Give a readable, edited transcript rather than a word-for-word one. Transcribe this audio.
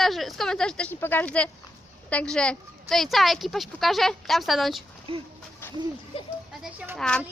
Z komentarzy też nie pogardzę. Także tutaj cała ekipa się pokaże. Tam stanąć. Tam.